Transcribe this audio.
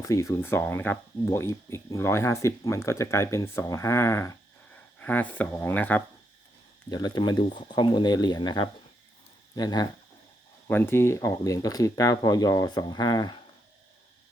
2402 นะครับ บวกอีก150 มันก็จะกลายเป็น 2552 นะครับ เดี๋ยวเราจะมาดูข้อมูลในเหรียญนะครับ เนี่ยนะฮะ วันที่ออกเหรียญก็คือ 9 พย 25